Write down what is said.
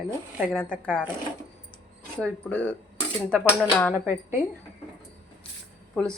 తగినంత కారం. సో ఇప్పుడు చింతపండు నానబెట్టి పులుసు.